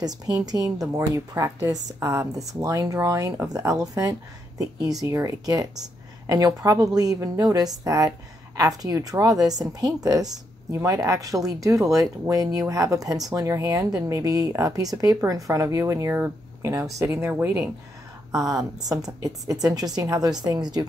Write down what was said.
Painting, the more you practice this line drawing of the elephant, the easier it gets. And you'll probably even notice that after you draw this and paint this, you might actually doodle it when you have a pencil in your hand and maybe a piece of paper in front of you and you're, sitting there waiting. Sometimes it's interesting how those things do.